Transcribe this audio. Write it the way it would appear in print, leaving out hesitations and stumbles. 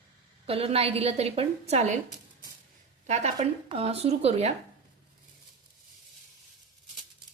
Colour नाही दिला तरी पण चालेल. तर आता आपण सुरू करूया.